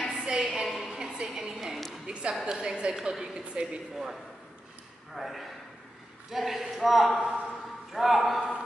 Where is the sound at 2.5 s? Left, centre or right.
Centre.